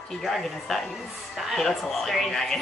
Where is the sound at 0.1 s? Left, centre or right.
Centre.